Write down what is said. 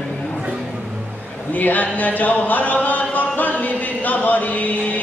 لأن جوهرها فرضا لذي النظر.